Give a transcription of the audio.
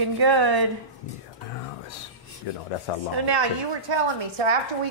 Good. Yeah, now it's, you know, that's how long. So now you were telling me, so after we